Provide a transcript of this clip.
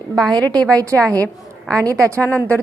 बाहेर ठेवायचे आहे आणि त्याच्यानंतर.